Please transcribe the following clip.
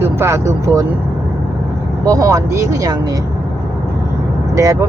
ครึ้มฟ้าครึ้มฝน บ่ฮ้อนดีคือหยังนี่ แดดบ่